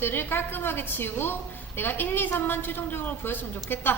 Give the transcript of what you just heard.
깔끔하게 지우고 내가 1, 2, 3만 최종적으로 보였으면 좋겠다.